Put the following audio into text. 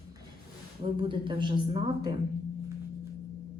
Ви будете вже знати.